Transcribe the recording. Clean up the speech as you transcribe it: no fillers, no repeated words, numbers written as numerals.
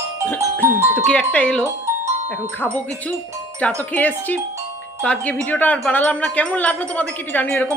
তো কি একটা এলো, এখন খাবো কিছু, চা তো খেয়ে এসছি। তো আজকে ভিডিওটা আর বাড়ালাম না, কেমন লাগলো তোমাদের কি একটু জানিও। এরকম।